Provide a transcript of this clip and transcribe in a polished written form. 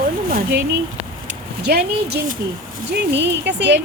Oo naman. Jenny. Jenny, Jinky. Jenny, kasi Jenny.